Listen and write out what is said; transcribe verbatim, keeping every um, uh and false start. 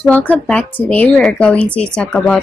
Welcome back. Today we are going to talk about